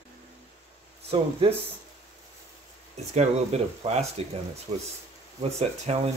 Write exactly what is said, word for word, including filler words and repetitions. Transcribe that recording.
So this, it's got a little bit of plastic on it. So what's, what's that telling?